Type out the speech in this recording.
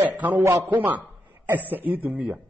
Kanu waa kuma? Asaciidun miya?